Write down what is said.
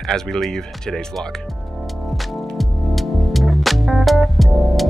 As we leave today's vlog.